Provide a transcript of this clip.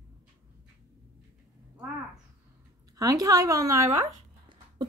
Var. Hangi hayvanlar var? Bu